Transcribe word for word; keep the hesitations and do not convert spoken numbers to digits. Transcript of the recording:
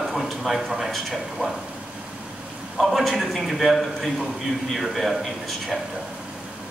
Point to make from Acts chapter one. I want you to think about the people you hear about in this chapter.